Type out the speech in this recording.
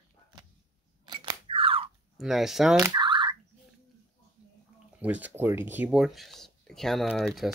Nice sound with QWERTY keyboard. The camera already.